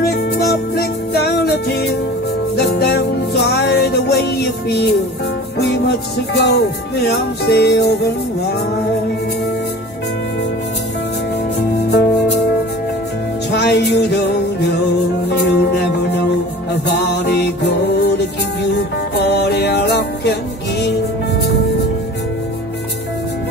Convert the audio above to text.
Flick down the tear, let them dry the way you feel. We must go, and I'm stay open wide. Try you don't know, you never know how far they go to keep you for their lock and key.